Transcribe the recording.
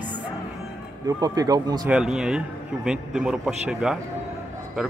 Deu pra pegar alguns relinhos aí, que o vento demorou pra chegar. Espero